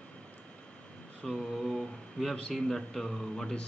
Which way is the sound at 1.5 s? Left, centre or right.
Centre.